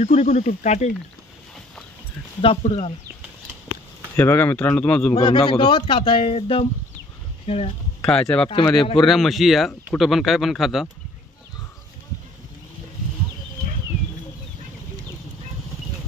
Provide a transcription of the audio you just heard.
इकून इकून इकून काटे जा पुढे झालं. हे बघा मित्रांनो, तुम्हाला झूम करून दाखवतो. गवत खाताय एकदम शेळ्या. खायच्या बाबतीमध्ये पूर्ण म्हशी या, कुठं पण काय पण खाता.